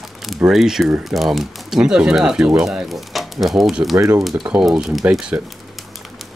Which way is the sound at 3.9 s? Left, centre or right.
Right.